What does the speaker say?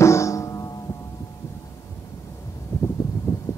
(no speech)